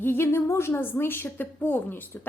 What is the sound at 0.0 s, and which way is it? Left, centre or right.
A woman's voice, left.